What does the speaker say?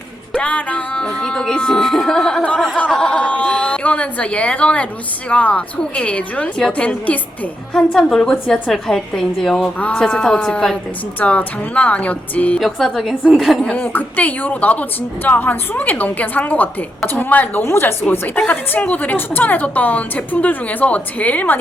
짜란. 여기도 계시네요. 짜란. 이거는 진짜 예전에 루시가 소개해준 이거 덴티스테. 한참 놀고 지하철 갈 때 이제 영업 지하철 타고 집 갈 때 진짜 장난 아니었지. 역사적인 순간이었어. 그때 이후로 나도 진짜 한 20개 넘게 산 것 같아. 정말 너무 잘 쓰고 있어. 이때까지 친구들이 추천해줬던 제품들 중에서 제일 많이